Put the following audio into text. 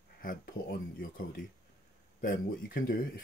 had put on your Kodi. Then what you can do, if